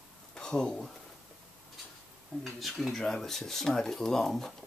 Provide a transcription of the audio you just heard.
Pull. I need a screwdriver to slide it along.